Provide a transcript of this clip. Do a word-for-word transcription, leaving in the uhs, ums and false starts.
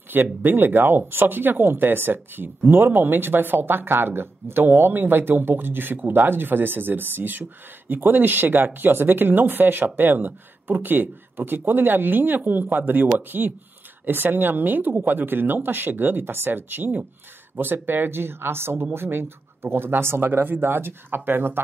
Que é bem legal. Só que o que acontece aqui? Normalmente vai faltar carga. Então o homem vai ter um pouco de dificuldade de fazer esse exercício. E quando ele chegar aqui, ó, você vê que ele não fecha a perna. Por quê? Porque quando ele alinha com o quadril aqui, esse alinhamento com o quadril que ele não está chegando e está certinho, você perde a ação do movimento. Por conta da ação da gravidade, a perna está